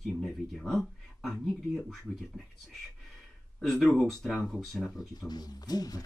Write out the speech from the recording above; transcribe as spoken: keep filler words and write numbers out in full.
Neviděla a nikdy je už vidět nechceš. S druhou stránkou se naproti tomu vůbec.